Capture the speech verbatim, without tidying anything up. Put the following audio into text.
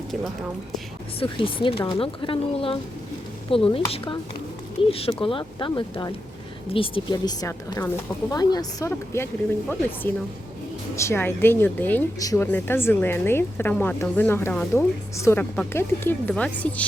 Кілограм. Сухий сніданок гранула, полуничка і шоколад та мигдаль. двісті п'ятдесят грамів пакування, сорок п'ять гривень в одну ціну. Чай день у день, чорний та зелений, з ароматом винограду, сорок пакетиків, двадцять.